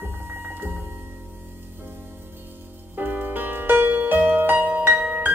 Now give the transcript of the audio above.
(no speech)